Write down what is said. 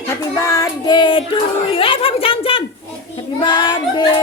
Happy birthday to you. এই ভাবি, যান যান। Happy birthday.